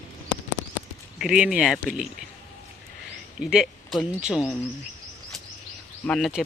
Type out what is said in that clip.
Green Apple ఇదే కొంచెం మొన్న.